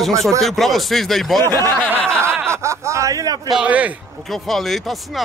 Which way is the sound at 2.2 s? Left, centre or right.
Right.